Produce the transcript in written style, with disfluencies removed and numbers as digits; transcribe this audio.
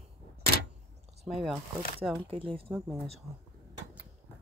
Volgens mij wel. Ik hoop het wel. Kate heeft hem ook mee naar school.